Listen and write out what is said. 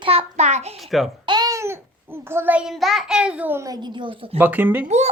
Kitaplar. Kitap. En kolayından en zoruna gidiyorsun. Bakayım bir. Bu.